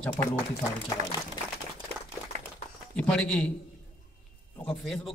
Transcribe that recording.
చప్పట్లు కొట్టి సాధించగలరు. ఇప్పటికీ ఒక ఫేస్బుక్.